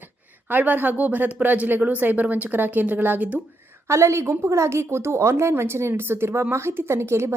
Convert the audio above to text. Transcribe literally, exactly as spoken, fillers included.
ಆಳ್ವಾರ್ ಹಾಗೂ ಭರತ್ಪುರ ಜಿಲ್ಲೆಗಳು ಸೈಬರ್ ವಂಚಕರ ಕೇಂದ್ರಗಳಾಗಿದ್ದು, ಅಲ್ಲಲ್ಲಿ ಗುಂಪುಗಳಾಗಿ ಕೂತು ಆನ್ಲೈನ್ ವಂಚನೆ ನಡೆಸುತ್ತಿರುವ ಮಾಹಿತಿ ತನಿಖೆಯಲ್ಲಿ.